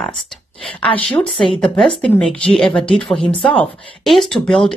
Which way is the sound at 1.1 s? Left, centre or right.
Centre.